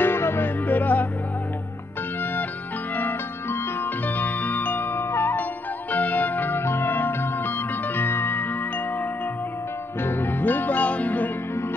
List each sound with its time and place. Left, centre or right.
0.0 s music: left
3.0 s music: left
4.1 s music: left
10.0 s music: left